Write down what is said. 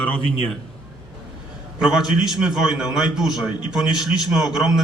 Nie. Prowadziliśmy wojnę najdłużej i ponieśliśmy ogromne